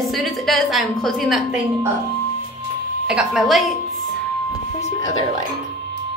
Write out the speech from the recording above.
As soon as it does, I'm closing that thing up. I got my lights. Where's my other light?